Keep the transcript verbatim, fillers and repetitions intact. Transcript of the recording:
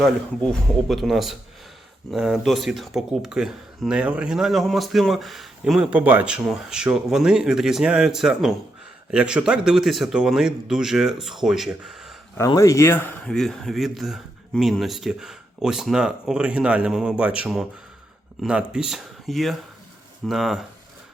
Жаль, був опит у нас, е, досвід покупки неоригінального мастила, і ми побачимо, що вони відрізняються. Ну, якщо так дивитися, то вони дуже схожі. Але є відмінності. Ось на оригінальному ми бачимо, надпись є, на